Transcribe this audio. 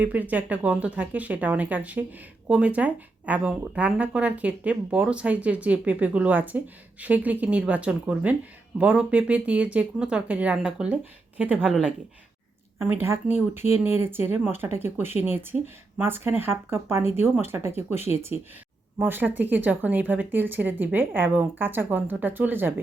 পেঁপের যে একটা গন্ধ থাকে সেটা অনেকাংশে কমে যায় এবং রান্না করার ক্ষেত্রে বড় সাইজের যে পেঁপেগুলো আছে সেগুলিকে নির্বাচন করবেন। বড় পেঁপে দিয়ে যে কোনো তরকারি রান্না করলে খেতে ভালো লাগে। আমি ঢাকনি উঠিয়ে নেড়ে চেড়ে মশলাটাকে কষিয়ে নিয়েছি। মাঝখানে হাফ কাপ পানি দিয়েও মশলাটাকে কষিয়েছি। মশলা থেকে যখন এইভাবে তেল ছেড়ে দিবে এবং কাঁচা গন্ধটা চলে যাবে।